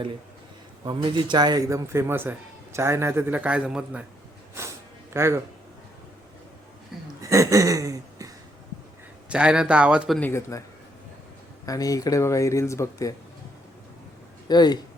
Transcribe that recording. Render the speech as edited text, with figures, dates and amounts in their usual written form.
मम्मीची चाय एकदम फेमस आहे. चाय नाही तर तिला काय जमत नाही. काय ग, चाय नाही तर आवाज पण निघत नाही. आणि इकडे बघा, ही रील्स बघते. ऐ.